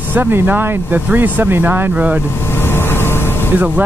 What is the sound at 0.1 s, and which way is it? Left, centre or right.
Speech, right.